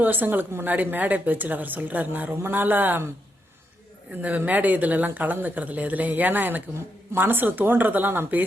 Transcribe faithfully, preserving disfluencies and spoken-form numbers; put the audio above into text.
வருஷங்களுக்கு முன்னாடி மேடை பேச்சில் அவர் சொல்கிறார், நான் ரொம்ப நாளாக இந்த மேடை இதிலெல்லாம் கலந்துக்கிறதுல எதுலையும், ஏன்னா எனக்கு மனசில் தோன்றதெல்லாம் நான் பேசி.